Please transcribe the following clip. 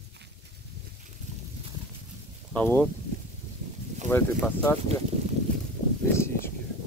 А вот в этой посадке лисички.